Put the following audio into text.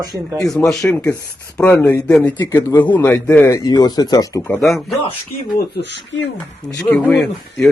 Машинка. Із машинки з пральної йде не тільки двигун, а йде і ось ця штука, да? Да, шків, от шків, Шківи. двигун. І.